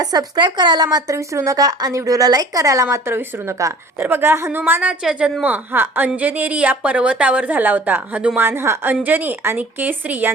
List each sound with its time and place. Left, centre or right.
0.0 s speech: right
1.1 s a woman's voice: right
4.0 s a woman's voice: right
5.7 s a woman's voice: right
8.4 s speech: right